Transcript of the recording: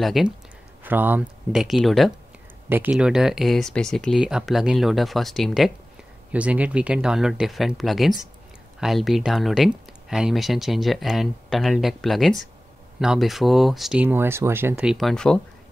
Plugin from Decky Loader. Decky Loader is basically a plugin loader for Steam Deck. Using it, we can download different plugins. I'll be downloading Animation Changer and Tunnel Deck plugins. Now before SteamOS version 3.4,